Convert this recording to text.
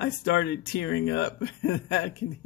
I started tearing up. I can